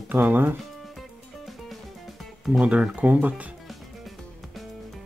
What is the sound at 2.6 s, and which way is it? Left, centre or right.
Speech, right.